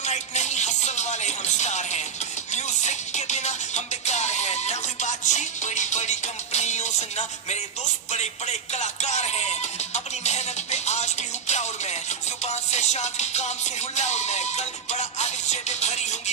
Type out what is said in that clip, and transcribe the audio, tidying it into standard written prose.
Night नहीं, hustle वाले हम स्टार हैं। म्यूजिक के बिना हम बेकार हैं। ना कोई बातचीत बड़ी बड़ी कंपनियों से, ना मेरे दोस्त बड़े बड़े कलाकार हैं। अपनी मेहनत पे आज भी हूँ प्राउड मैं, जुबान से शांत काम से हूँ लाउड मैं। कल बड़ा आर्टिस्ट जेबें भरी होंगी।